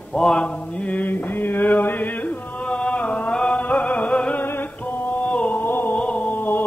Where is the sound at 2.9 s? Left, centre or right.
Left.